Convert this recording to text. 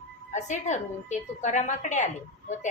असे ठरवून ते तुकारामाकडे आले व.